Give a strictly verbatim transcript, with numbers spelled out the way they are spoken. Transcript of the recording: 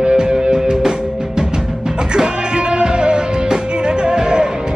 I'm crying up in a day.